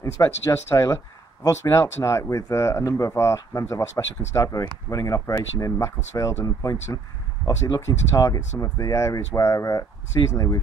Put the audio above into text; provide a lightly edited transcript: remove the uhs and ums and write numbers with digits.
Inspector Jez Taylor. I've also been out tonight with a number of our members of our Special Constabulary running an operation in Macclesfield and Poynton, obviously looking to target some of the areas where seasonally